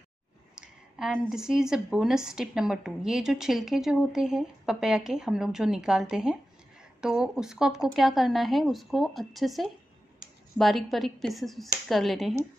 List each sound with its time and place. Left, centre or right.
0.6 s speech: centre